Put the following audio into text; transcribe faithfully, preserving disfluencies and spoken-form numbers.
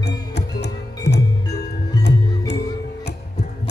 (no speech)